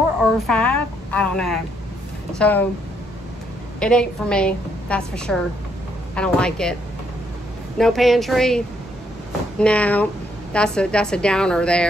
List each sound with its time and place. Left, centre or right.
0.2 s a woman's voice: centre
3.8 s a woman's voice: centre